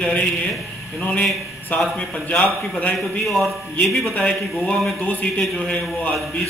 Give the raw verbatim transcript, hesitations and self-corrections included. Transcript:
जा रही है। इन्होंने साथ में पंजाब की बधाई तो दी और ये भी बताया कि गोवा में दो सीटें जो है वो आज बीस।